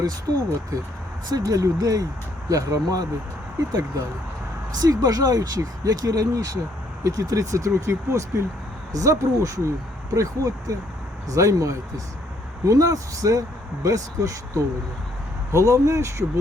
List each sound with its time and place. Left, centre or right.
0.0 s speech: right
4.8 s speech: right